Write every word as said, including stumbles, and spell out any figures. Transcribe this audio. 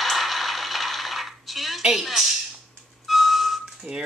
Choose H. Here.